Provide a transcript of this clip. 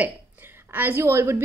As you all would be